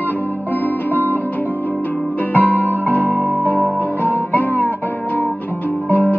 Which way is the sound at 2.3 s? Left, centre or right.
Left.